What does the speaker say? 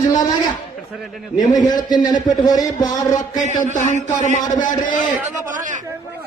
ಜಿಲ್ಲಾದಾಗ. ನಿಮಗ್ ಹೇಳ್ತೀನಿ, ನೆನಪಿಟ್ಕೋರಿ, ಬಾಳ್ ರೊಕ್ಕ ಐತಂತ ಅಹಂಕಾರ ಮಾಡಬ್ಯಾಡ್ರಿ.